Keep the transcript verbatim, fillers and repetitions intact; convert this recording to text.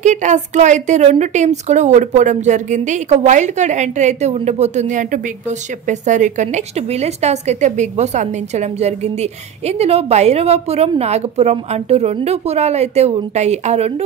ఈ టాస్క్ లో అయితే రెండు టీమ్స్ కూడా ఓడిపోవడం జరిగింది. ఇక wild card entry అయితే ఉండబోతుంది అంటూ బిగ్ బాస్ చెప్పేస్తారు. ఇక next village task అయితే బిగ్ బాస్ అందించడం జరిగింది. ఇందులో భైరవపురం, నాగపురం అంటూ రెండు పురాలు అయితే ఉంటాయి. ఆ రెండు